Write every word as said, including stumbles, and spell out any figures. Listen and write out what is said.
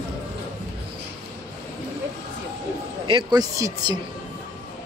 Эко-Сити.